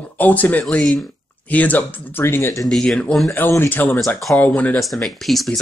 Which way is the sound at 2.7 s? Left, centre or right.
Centre.